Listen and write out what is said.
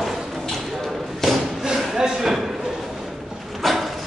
Sehr schön.